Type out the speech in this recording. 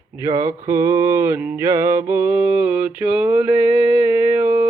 যখন যাব চলে।